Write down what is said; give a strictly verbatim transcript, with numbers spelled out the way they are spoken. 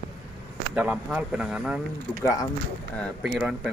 Dalam hal penanganan dugaan eh, penyelewengan.